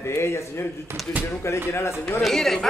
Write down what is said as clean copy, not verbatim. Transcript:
De ella, señor. Yo nunca le dije nada a la señora. Mira,